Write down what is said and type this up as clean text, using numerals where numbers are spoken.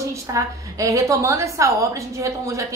A gente está retomando essa obra, a gente retomou já tem